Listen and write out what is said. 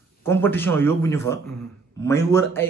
Compétition yóbbu ñu fa. May wër ay.